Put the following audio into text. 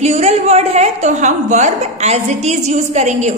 Plural word है तो हम verb as it is use करेंगे।